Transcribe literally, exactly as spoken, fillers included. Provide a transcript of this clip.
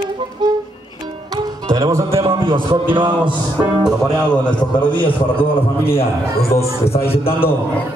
Tenemos el tema, amigos, continuamos. Lo pareado en estas melodías para toda la familia. Los dos que está disfrutando.